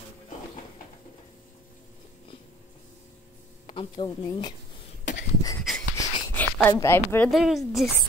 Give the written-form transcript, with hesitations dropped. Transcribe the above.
I'm filming. My brother is just.